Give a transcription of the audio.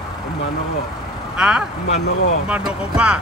Manɔgɔ. Ah? Manɔgɔ. Manɔgɔba.